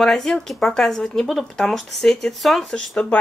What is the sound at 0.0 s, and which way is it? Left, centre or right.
Speech, centre.